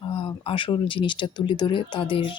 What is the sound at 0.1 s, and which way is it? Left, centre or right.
Speech, left.